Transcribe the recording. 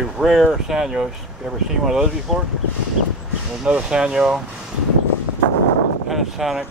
Rare Sanyo. You ever seen one of those before? There's another Sanyo. Panasonic.